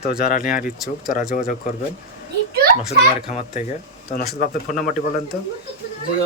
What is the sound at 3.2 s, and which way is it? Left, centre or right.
Speech, left.